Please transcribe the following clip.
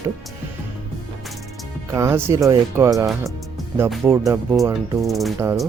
కాశీలో ఎక్కువగా డబ్బు డబ్బు అంటూ ఉంటారు.